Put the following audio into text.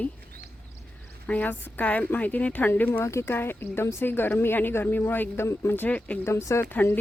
आणि आज काय माहिती नाही, थंडीमुळं की काय, एकदमसे गरमी आणि गरमीमुळं एकदम म्हणजे एकदमसं थंडी.